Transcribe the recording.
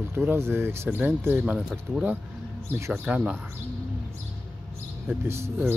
Esculturas de excelente manufactura michoacana.